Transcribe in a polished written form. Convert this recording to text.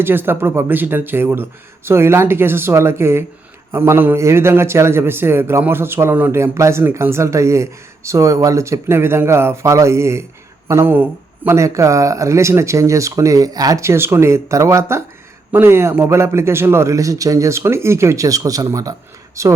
చేసేటప్పుడు పబ్లిసిటీ అనేది చేయకూడదు. సో ఇలాంటి కేసెస్ వాళ్ళకి మనం ఏ విధంగా చేయాలని చెప్పేసి గ్రామ సచివాలయంలో ఉండే ఎంప్లాయీస్ని కన్సల్ట్ అయ్యి, సో వాళ్ళు చెప్పిన విధంగా ఫాలో అయ్యి మనము మన యొక్క రిలేషన్ చేంజ్ చేసుకొని యాడ్ చేసుకొని తర్వాత మన మొబైల్ అప్లికేషన్లో రిలేషన్ చేంజ్ చేసుకొని ఈకేవైసీ చేసుకోవచ్చు అనమాట. సో.